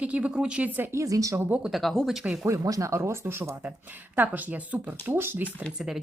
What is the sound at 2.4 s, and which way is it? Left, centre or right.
Speech, right.